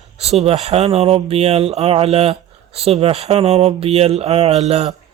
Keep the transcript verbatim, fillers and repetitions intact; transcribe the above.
সুবহান রব্বিয়াল আ'লা, সুবহান রব্বিয়াল আ'লা।